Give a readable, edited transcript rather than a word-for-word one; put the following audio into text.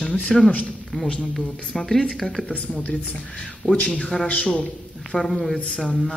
Но все равно, чтобы можно было посмотреть, как это смотрится. Очень хорошо формуется на